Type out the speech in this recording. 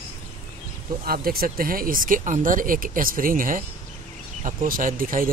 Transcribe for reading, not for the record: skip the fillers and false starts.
तो आप देख सकते हैं इसके अंदर एक स्प्रिंग है, आपको शायद दिखाई दे।